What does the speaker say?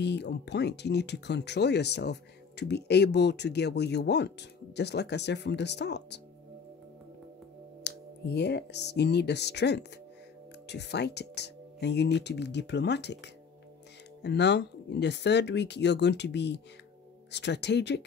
Be on point. You need to control yourself to be able to get what you want. Just like I said from the start. Yes, you need the strength to fight it, and you need to be diplomatic. And now in the third week, you're going to be strategic.